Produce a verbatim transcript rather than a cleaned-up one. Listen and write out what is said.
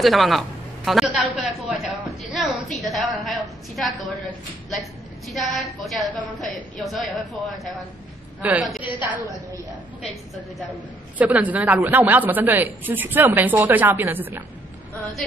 这个想法很好。好，那就大陆客在破坏台湾环境，那我们自己的台湾人还有其他国人来，其他国家的观光客也有时候也会破坏台湾。对，这是大陆人而已啊，不可以只针对大陆人。所以不能只针对大陆人。那我们要怎么针对？就是所以我们等于说对象要变成是怎么样？呃，这。